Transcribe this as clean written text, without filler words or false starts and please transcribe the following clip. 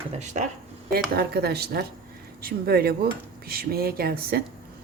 Arkadaşlar. Evet arkadaşlar. Şimdi böyle bu pişmeye gelsin.